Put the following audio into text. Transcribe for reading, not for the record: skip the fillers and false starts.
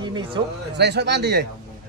มีสุข ស្រីសុយបានទីហី។